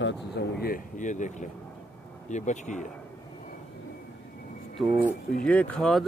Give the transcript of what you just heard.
हूँ, ये देख लें, ये बचकी है। तो ये खाद।